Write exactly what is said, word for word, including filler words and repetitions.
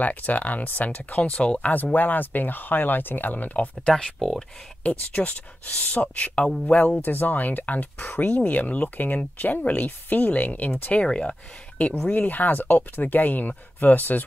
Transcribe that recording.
Selector and center console, as well as being a highlighting element of the dashboard. It's just such a well-designed and premium looking and generally feeling interior. It really has upped the game versus